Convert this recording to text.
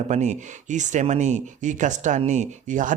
పని, ఈ శ్రమని, ఈ కష్టాన్ని, ఈ